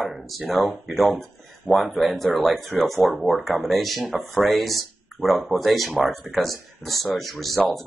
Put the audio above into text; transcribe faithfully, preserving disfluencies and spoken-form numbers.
You know, you don't want to enter like three or four word combination, a phrase without quotation marks, because the search results.